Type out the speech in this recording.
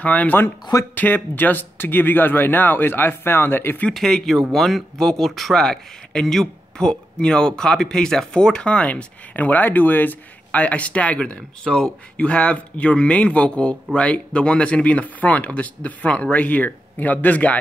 Times. One quick tip just to give you guys right now is I found that if you take your one vocal track and you put, you know, copy paste that 4 times, and what I do is I stagger them. So you have your main vocal, right? The one that's going to be in the front of this, the front right here, you know, this guy.